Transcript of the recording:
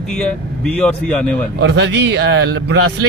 की है, बी और सी आने वाली। और सर जी, मुरासले।